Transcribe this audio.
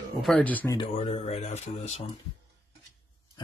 We'll probably just need to order it right after this one.